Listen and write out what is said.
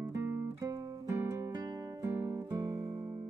(no speech)